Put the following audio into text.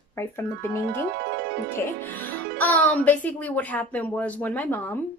Right from the beginning. Okay. Basically what happened was when my mom